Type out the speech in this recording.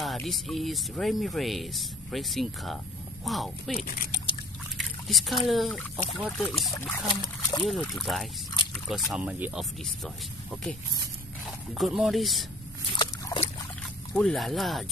This is Ramirez racing car. Wow, wait. This color of water is become yellow too, guys, because somebody of these toys. Okay, we got more this. Oh la la.